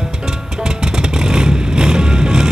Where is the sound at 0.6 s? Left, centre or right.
Right.